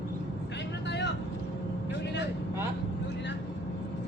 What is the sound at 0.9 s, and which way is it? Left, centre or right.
Vehicle, left.